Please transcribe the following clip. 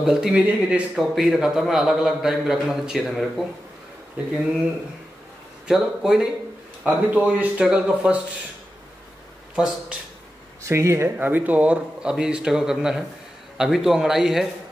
गलती मेरी है कि डेस्कटॉप पे ही रखा था मैं, अलग अलग ड्राइव में रखना चाहिए था मेरे को, लेकिन चलो कोई नहीं। अभी तो ये स्ट्रगल का फर्स्ट से ही है, अभी तो और अभी स्ट्रगल करना है, अभी तो अंगड़ाई है।